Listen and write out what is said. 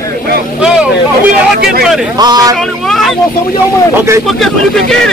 Oh, we all get money. All right. Only one. I want some of your money. Okay. Well, guess what you can get it.